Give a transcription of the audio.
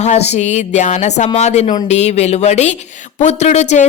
మహర్షి ధ్యాన సమాధి నుండి వెలువడి పుత్రుడు.